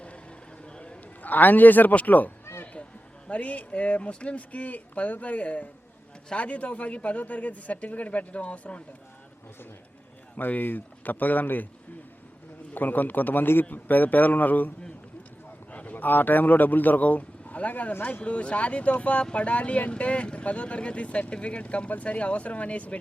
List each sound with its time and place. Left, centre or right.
0.0 s a sound: left
1.2 s a man's voice: left
10.3 s a man's voice: left
12.7 s a man's voice: left
15.7 s a man's voice: left